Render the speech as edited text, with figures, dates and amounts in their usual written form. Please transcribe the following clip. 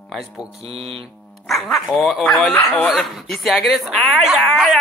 Mais um pouquinho. Olha, olha. Isso é agressão. Ai, ai,